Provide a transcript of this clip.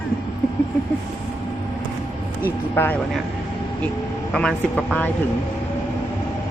อีกกี่ป้ายวะเนี่ย อีกประมาณ10กว่าป้ายถึง